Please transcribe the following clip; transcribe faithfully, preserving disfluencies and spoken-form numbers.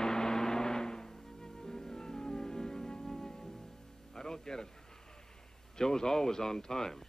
I don't get it. Joe's always on time.